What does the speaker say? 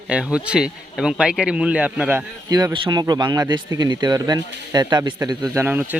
হচ্ছে এবং পাইকারি মূল্যে আপনারা কিভাবে সমগ্র বাংলাদেশ থেকে নিতে পারবেন তা বিস্তারিত জানানোর চেষ্টা।